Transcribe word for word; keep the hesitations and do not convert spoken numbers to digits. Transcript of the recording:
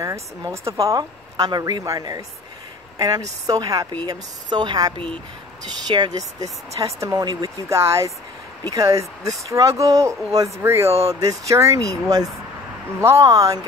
Nurse. Most of all, I'm a Remar nurse. And I'm just so happy. I'm so happy to share this, this testimony with you guys, because the struggle was real. This journey was long.